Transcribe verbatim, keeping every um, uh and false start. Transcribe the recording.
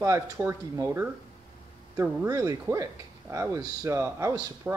Five Torqeedo motor. They're really quick. I was uh, I was surprised.